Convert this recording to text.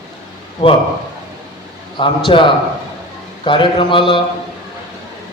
व आमच्या कार्यक्रमाला.